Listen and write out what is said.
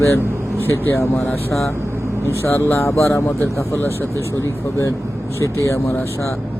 সেটি আমার আশা। ইনশাআল্লাহ আবার আমাদের কাফেলার সাথে শরিক হবেন, সেটাই আমার আশা।